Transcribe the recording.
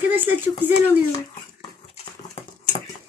Arkadaşlar, çok güzel oluyor.